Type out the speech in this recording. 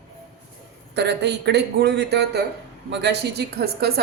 तर आता इकडे गूळ वितळतं. मगाशी जी खसखस.